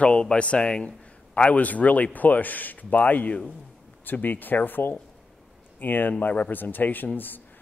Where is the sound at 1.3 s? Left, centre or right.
Left.